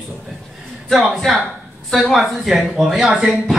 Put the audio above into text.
对，再往下深化之前，我们要先。